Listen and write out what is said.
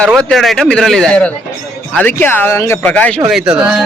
62 item ಇದರಲ್ಲಿದೆ. ಅದಕ್ಕೆ ಹಂಗೆ ಪ್ರಕಾಶವಾಗೈತದು.